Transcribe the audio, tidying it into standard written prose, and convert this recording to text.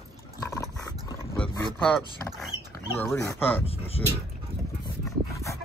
About to be a pops. You already a pops, but shit.